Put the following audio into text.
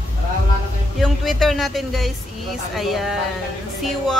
Yung Twitter natin guys is, ayan, CY.